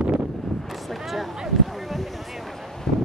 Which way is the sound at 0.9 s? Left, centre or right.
Centre.